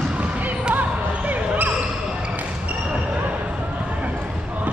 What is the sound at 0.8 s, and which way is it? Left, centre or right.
Basketball bounce, right.